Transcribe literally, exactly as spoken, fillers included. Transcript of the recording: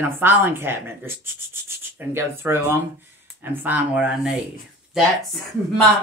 In a filing cabinet, just and go through them and find what I need. That's my